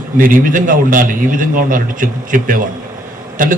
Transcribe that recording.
మీరు ఈ విధంగా ఉండాలి, ఈ విధంగా ఉండాలంటే చెప్పేవాళ్ళు. తల్లి.